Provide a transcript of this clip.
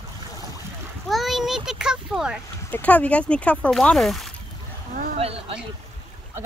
What do we need the cup for? The cup, you guys need cup for water.